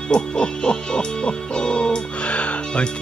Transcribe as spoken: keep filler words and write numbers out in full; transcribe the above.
I